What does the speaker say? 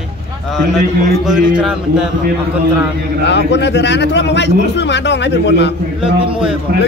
នៅកំពង់ស្ពឺនេះច្រើនមែនទែនអរគុណច្រើន។ អរគុណណាស់ធីរ៉ាណាធ្លាប់មកវាយកំពង់ស្ពឺមួយដងហើយពីមុនមក លើកទី1បង។